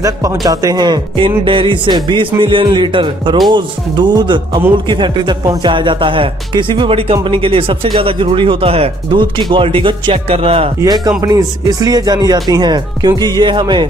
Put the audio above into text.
तक पहुंचाते हैं। इन डेयरी से 20 मिलियन लीटर रोज दूध अमूल की फैक्ट्री तक पहुंचाया जाता है। किसी भी बड़ी कंपनी के लिए सबसे ज्यादा जरूरी होता है दूध की क्वालिटी को चेक करना। यह कंपनीज इसलिए जानी जाती हैं क्योंकि ये हमें